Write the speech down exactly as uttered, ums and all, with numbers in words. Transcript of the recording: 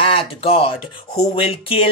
Mad god who will kill.